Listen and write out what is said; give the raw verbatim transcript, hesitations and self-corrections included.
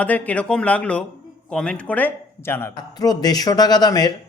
আমাদের কীরকম লাগলো কমেন্ট করে জানাবে। মাত্র দেড়শো টাকা দামের।